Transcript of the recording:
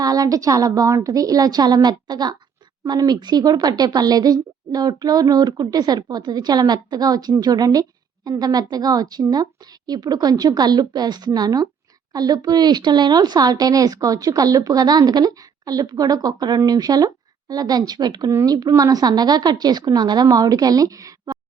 చాలా అంటే చాలా బాగుంటుంది. ఇలా చాలా మెత్తగా మనం మిక్సీ కూడా పట్టే పని లేదు, నోట్లో నూరుకుంటే సరిపోతుంది. చాలా మెత్తగా వచ్చింది చూడండి, ఎంత మెత్తగా వచ్చిందో. ఇప్పుడు కొంచెం కల్లుప్పు వేస్తున్నాను. కల్లుప్పు ఇష్టం లేని వాళ్ళు సాల్ట్ అయినా వేసుకోవచ్చు. కల్లుప్పు కదా, అందుకని కల్లుప్పు కూడా ఒక 2 నిమిషాలు అలా దంచి పెట్టుకున్నాను. ఇప్పుడు మనం సన్నగా కట్ చేసుకున్నాం కదా మామిడికాయల్ని.